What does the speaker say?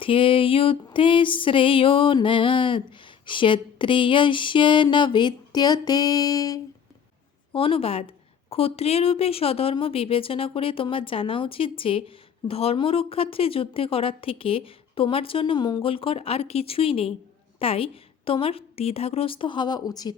যুদ্ধে শ্রেয়ো নয়ৎ ক্ষত্রিয়স্য ন বিদ্যতে। অনুবাদ: ক্ষত্রিয় রূপে স্বধর্ম বিবেচনা করে তোমার জানা উচিত যে ধর্মরক্ষার্থে যুদ্ধ করার থেকে তোমার জন্য মঙ্গলকর আর কিছুই নেই, তাই তোমার দ্বিধাগ্রস্ত হওয়া উচিত।